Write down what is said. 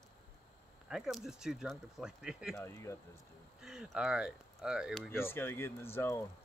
I think I'm just too drunk to play, dude. No, you got this, dude. All right, here we go. You just got to get in the zone.